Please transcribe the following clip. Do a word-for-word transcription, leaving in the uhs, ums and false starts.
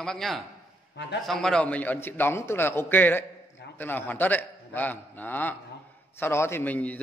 Bác nhá. Xong bắt đầu mình ấn chữ đóng, tức là ok đấy, tức là hoàn tất đấy. Vâng, đó. Sau đó thì mình.